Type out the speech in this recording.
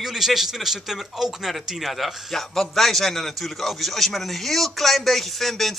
Jullie 26 september ook naar de Tina-dag? Ja, want wij zijn er natuurlijk ook. Dus als je maar een heel klein beetje fan bent.